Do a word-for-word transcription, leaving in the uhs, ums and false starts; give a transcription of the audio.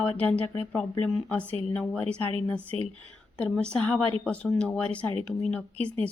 ज्यांच्याकडे प्रॉब्लेम असेल, नऊवारी साडी नसेल, तर मग सहावारीपासून नऊवारी साडी तुम्ही नक्कीच नेसू.